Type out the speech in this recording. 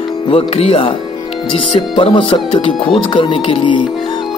वह क्रिया जिससे परम सत्य की खोज करने के लिए।